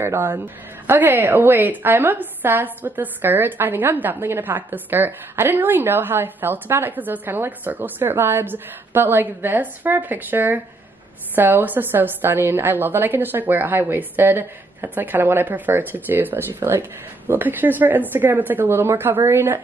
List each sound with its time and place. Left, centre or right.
0.0 s a woman's voice: right